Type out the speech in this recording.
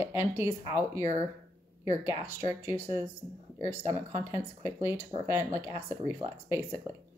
It empties out your gastric juices, your stomach contents quickly to prevent like acid reflux, basically.